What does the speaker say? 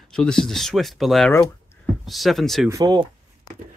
So this is the Swift Bolero 724.